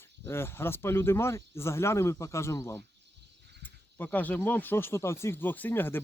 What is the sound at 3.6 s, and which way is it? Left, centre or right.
Cricket, left.